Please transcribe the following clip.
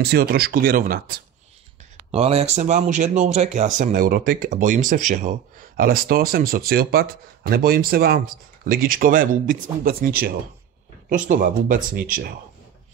Si ho trošku vyrovnat. No ale jak jsem vám už jednou řekl, já jsem neurotik a bojím se všeho, ale z toho jsem sociopat a nebojím se vám, lidičkové, vůbec, vůbec ničeho. Doslova vůbec ničeho.